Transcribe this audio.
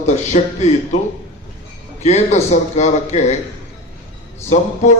ಶಕ್ತಿ ಇತ್ತು. ಕೇಂದ್ರ ಸರ್ಕಾರಕ್ಕೆ ಸಂಪೂರ್ಣ.